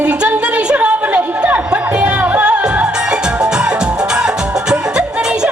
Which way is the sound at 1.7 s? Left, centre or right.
Right.